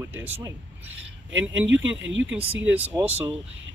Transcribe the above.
With their swing. And you can see this also.